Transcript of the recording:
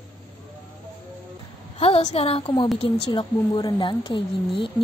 Halo, sekarang aku mau bikin cilok bumbu rendang kayak gini. Ini